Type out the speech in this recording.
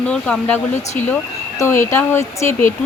কামরাগুলো ছিল। তো এটা হচ্ছে বেটু।